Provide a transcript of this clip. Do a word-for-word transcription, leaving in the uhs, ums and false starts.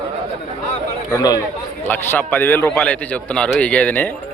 రెండు రోజులు. లక్ష పదివేల రూపాయలు అయితే చెప్తున్నారు ఈ గేదెని.